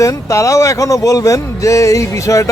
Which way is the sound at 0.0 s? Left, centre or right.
Left.